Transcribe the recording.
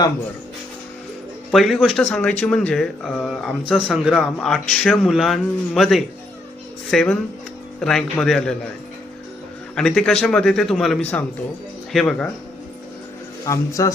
वर पहिली गोष्ट सांगायची म्हणजे आमचा संग्राम 800 मुलांमध्ये सेवन्थ रँकमध्ये आलेला आहे आणि ते कशामध्ये ते तुम्हाला मी सांगतो. हे बघा, आमचा.